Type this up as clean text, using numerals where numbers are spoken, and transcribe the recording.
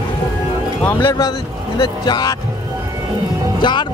Omelette ପୁରା ଚାଟ୍, ଚାଟ୍।